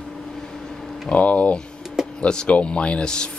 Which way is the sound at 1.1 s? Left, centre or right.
Left.